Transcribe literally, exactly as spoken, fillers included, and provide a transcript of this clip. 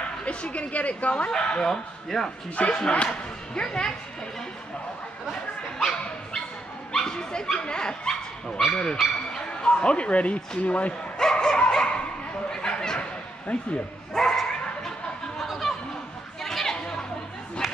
Is she gonna get it going? Well, yeah. She said she She's next. You're next, Caitlin. She said you're next. Oh, I better. I'll get ready anyway. Thank you. Go, go, go. Get it, get it.